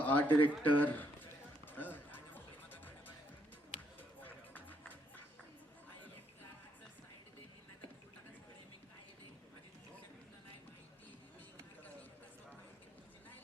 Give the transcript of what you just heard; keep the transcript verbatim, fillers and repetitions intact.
Art director.